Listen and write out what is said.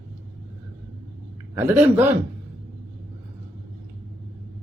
Already I'm gone.